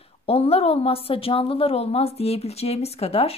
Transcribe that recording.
Onlar olmazsa canlılar olmaz diyebileceğimiz kadar.